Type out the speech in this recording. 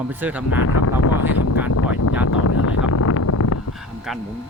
คอมเพรสเซอร์ทำงานครับ เราก็ให้ทำการปล่อยน้ำยาต่อเนื่องเลยครับ ทำการหมุน